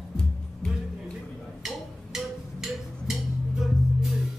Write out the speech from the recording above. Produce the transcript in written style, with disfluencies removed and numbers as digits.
2, 3, 1, 2, 3, 1, 2, 3.